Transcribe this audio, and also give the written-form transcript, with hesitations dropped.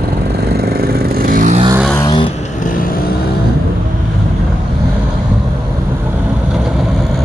(no speech)